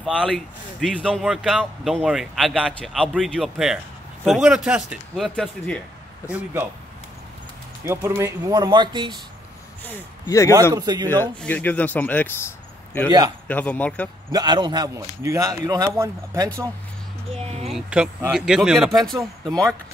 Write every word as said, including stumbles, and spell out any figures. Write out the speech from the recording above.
If Ollie, these don't work out, don't worry. I got you. I'll breed you a pair. But we're gonna test it. We're gonna test it here. Here we go. You wanna put them in? You wanna mark these? Mark Yeah, give them them so you know? yeah, Give, give them some X. You, Yeah. You have a marker? No, I don't have one. You have? You don't have one? A pencil? Yeah. Mm, come, get, get All right, go get a me a marker. Pencil. The mark.